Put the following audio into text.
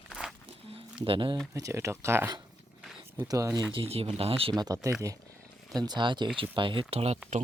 Ntawm no ces wb rov qab, wb tuaj ncig ncig nrad tab sis mas tom tej ces ntxhab ntxhab ces wb tsis pais, wb taug laj roob.